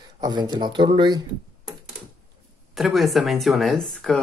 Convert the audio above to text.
a ventilatorului. Trebuie să menționez că